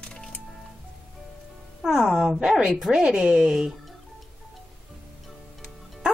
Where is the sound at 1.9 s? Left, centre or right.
Centre.